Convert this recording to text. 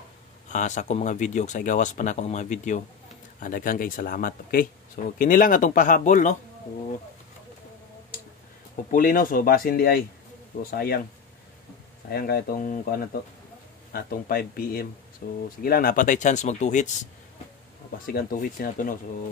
Sa akong mga video, sa igawas pa na akong mga video. Daghang kay salamat, okay? So kini lang atong pahabol, no. So hopefully, no, so basin di ay. So sayang. Sayang kay itong kuan na to, atong 5 PM. So sige lang, napatay chance mag 2 hits. Pasig ang 2 hits na to, no. So